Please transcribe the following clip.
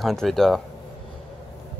100.